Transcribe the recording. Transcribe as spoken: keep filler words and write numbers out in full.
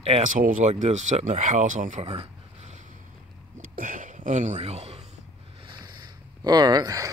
Assholes like this setting their house on fire. Unreal. All right.